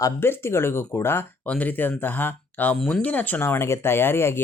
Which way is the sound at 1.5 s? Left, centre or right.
Centre.